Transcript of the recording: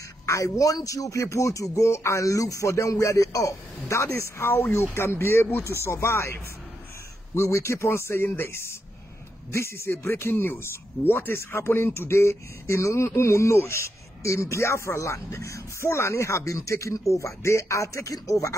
I want you people to go and look for them where they are. That is how you can be able to survive. We will keep on saying this. This is a breaking news. What is happening today in Umunosh, in Biafra land? Fulani have been taken over. They are taking over.